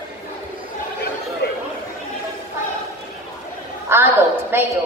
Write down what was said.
Adult male.